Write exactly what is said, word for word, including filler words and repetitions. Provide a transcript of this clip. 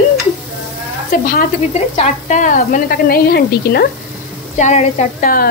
ସେ ଭାତ ଭିତରେ ଚାରିଟା, ମାନେ ତାକେ ନାଇଁ ଘାଣ୍ଟିକିନା ଚାରିଆଡ଼େ ଚାରିଟା।